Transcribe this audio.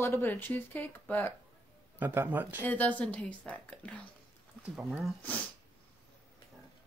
Little bit of cheesecake, but not that much. It doesn't taste that good. That's a bummer.